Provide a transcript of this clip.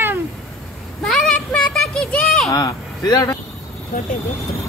भारत माता की जय। हाँ, सीधा।